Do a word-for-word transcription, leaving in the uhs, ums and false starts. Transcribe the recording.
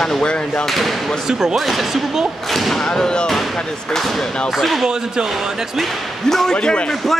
Kind of wearing down. Super what? Is that Super Bowl? I don't know. I'm kind of spacey right now. But Super Bowl isn't until uh, next week. You know he can't even play.